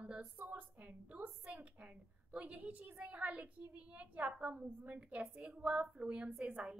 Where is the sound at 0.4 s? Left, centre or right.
Right.